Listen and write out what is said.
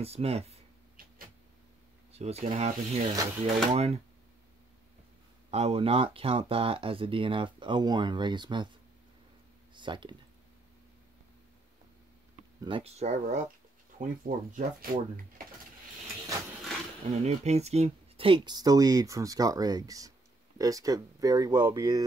Smith. See what's going to happen here with the 01. I will not count that as a DNF. 01, Regan Smith, second. Next driver up, 24, Jeff Gordon. And the new paint scheme takes the lead from Scott Riggs. This could very well be